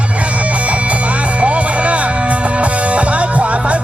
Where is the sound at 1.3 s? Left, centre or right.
Right.